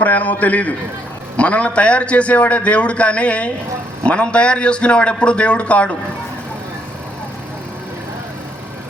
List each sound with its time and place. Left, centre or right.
0.0 s a man's voice: left